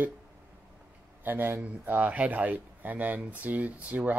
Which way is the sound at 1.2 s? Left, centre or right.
Right.